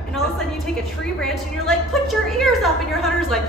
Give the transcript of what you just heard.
And all of a sudden you take a tree branch and you're like, put your ears up, and your hunter's like,